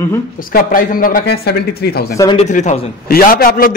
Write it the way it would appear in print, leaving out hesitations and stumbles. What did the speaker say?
उसका प्राइस हम लोग रखे हैं 73,000। 73,000। यहाँ पे आप लोग।